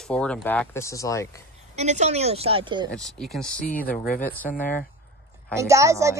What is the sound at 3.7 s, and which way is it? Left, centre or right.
Speech, left.